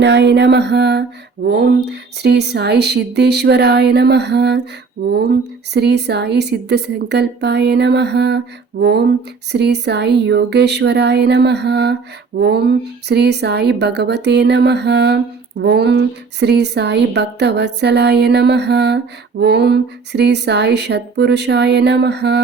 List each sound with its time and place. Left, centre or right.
0.0 s speech: right
5.7 s speech: right